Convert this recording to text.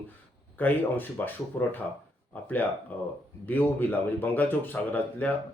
काही अंशी बाष्पपुरवठा आपल्या BOBला म्हणजे बंगालच्या उपसागरातल्या.